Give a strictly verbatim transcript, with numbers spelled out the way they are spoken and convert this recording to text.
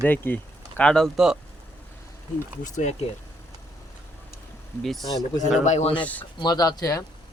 দেখি কাডল তো বুঝতো একের। বীজ। হ্যাঁ, হ্যালো ভাই, অনেক মজা আছে।